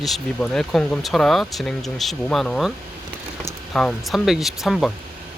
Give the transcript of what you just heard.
22번 엘크원금 철화 진행 중 15만원. 다음 323번.